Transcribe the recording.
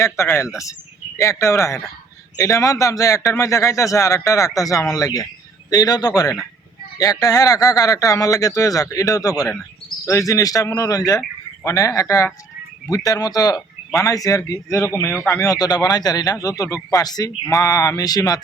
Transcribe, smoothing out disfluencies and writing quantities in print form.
এক টাকা এলতাছে, একটাও রাখে না। এটা মানতাম যে একটার মধ্যে খাইতেছে আর একটা রাখতেছে আমার লাগে, তো এটাও তো করে না। একটা হ্যাঁ রাখাক আর একটা আমার লাগে তো যাক, এটাও তো করে না। তো এই জিনিসটা মনে করেন যে মানে একটা ভুট্টার মতো বানাইছে আর কি, যেরকমই হোক আমি অতটা বানাইতে পারি না, যতটুকু পারছি মা আমি সীমা।